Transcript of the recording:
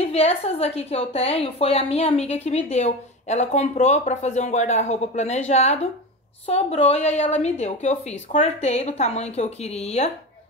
E essas aqui que eu tenho foi a minha amiga que me deu. Ela comprou pra fazer um guarda-roupa planejado, sobrou e aí ela me deu. O que eu fiz? Cortei do tamanho que eu queria.